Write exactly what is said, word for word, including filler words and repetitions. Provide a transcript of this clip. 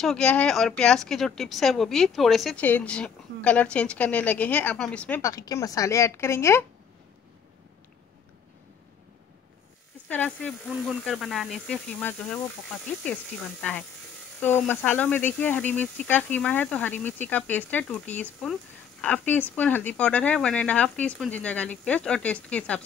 हो गया है और प्याज के जो टिप्स है वो भी थोड़े से change colour change करने लगे हैं। अब हम इसमें बाकी के मसाले ऐड करेंगे। इस तरह से भून भून कर बनाने से खीमा जो है वो बहुत ही टेस्टी बनता है। तो मसालों में देखिए हरी मिर्ची का खीमा है तो हरी मिर्ची का पेस्ट है two teaspoon, half teaspoon हल्दी पाउडर है, one and half teaspoon ginger garlic paste और टेस्ट के हिसाब से।